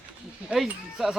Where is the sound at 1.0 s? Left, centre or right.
Centre.